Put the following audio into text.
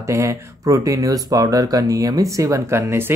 हैं। Protein news powder का नियमित सेवन करने से।